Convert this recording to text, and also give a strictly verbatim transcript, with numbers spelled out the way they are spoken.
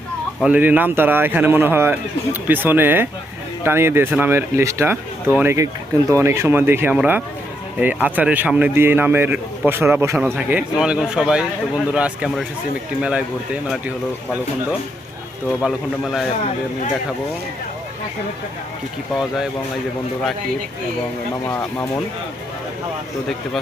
Already নাম তারা এখানে মনে হয় পিছনে টানিয়ে দিয়েছে নামের লিস্টটা। তো অনেকে কিন্তু অনেক সময় দেখি আমরা এই আচারের সামনে দিয়ে নামের পসরা বসানো থাকে। আসসালামু আলাইকুম সবাই। তো বন্ধুরা, আজকে আমরা এসেছি একটি মেলায় ঘুরতে। মেলাটি হলো বালুখণ্ড। তো বালুখণ্ড মেলায় আপনাদের আমি দেখাবো কি কি পাওয়া যায় এবং এই যে বন্ধু রাকিব এবং মামা মামুন, তো দেখতে পাচ্ছেন।